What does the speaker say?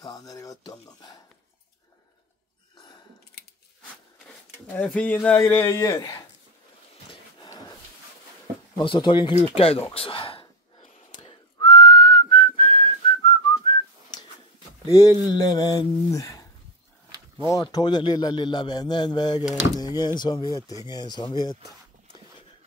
Fan, är det gott om dem. Det är fina grejer. Måste ha tagit en kruka idag också. Lille vän. Vart tog den lilla, lilla vännen vägen? Ingen som vet, ingen som vet.